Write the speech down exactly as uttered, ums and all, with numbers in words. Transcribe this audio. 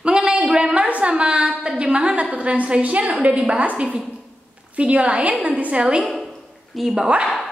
Mengenai grammar sama terjemahan atau translation udah dibahas di video lain, nanti saya link di bawah.